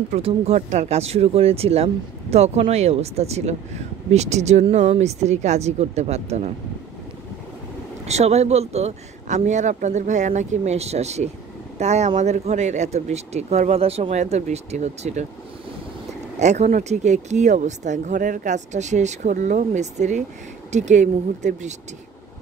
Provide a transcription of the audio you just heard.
প্রথম ঘরটার কাজ শুরু করেছিলাম তখনও এই অবস্থা ছিল। বৃষ্টির জন্য মিস্ত্রি কাজই করতে পারতো না। সবাই বলতো আমি আর আপনাদের ভাইয়া নাকি মেষ রাশি, তাই আমাদের ঘরের এত বৃষ্টি, ঘর বাঁধার সময় এত বৃষ্টি হচ্ছিল। এখনও ঠিক একই অবস্থা। ঘরের কাজটা শেষ করলো মিস্ত্রি, ঠিক এই মুহূর্তে বৃষ্টি।